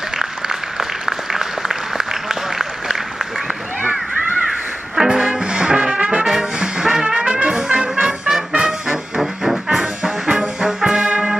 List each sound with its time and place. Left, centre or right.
0.1 s applause: centre
4.9 s music: centre
6.6 s brass instrument: centre
7.4 s music: centre
8.3 s trumpet: centre
8.9 s brass instrument: centre
11.1 s music: right